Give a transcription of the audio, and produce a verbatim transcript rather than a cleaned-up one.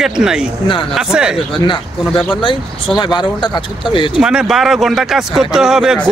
নাই? না না, আছে? না, কোনো ব্যাপার নাই। সময় বারো ঘন্টা কাজ করতে হবে, মানে বারো ঘন্টা কাজ করতে হবে।